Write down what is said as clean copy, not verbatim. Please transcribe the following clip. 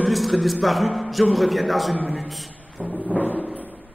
Illustre disparu. Je vous reviens dans une minute.